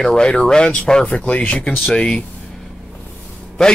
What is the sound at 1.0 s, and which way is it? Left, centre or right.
Speech, left.